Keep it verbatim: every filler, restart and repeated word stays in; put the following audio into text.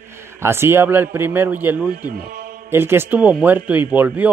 Así habla el primero y el último, el que estuvo muerto y volvió.